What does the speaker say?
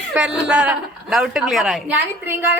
ഇപ്പൊ എല്ലാ ഡൗട്ടും ക്ലിയർ ആയി. ഞാൻ ഇത്രയും കാലം.